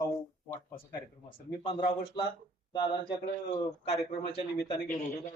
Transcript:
खाऊ वाटपाचा कार्यक्रम असेल. मी 15 ऑगस्टला दादांच्याकडे कार्यक्रमाच्या निमित्ताने गेलो होतो.